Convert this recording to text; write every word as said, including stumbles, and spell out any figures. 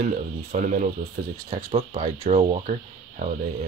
Of the Fundamentals of Physics textbook by Jearl Walker, Halliday, and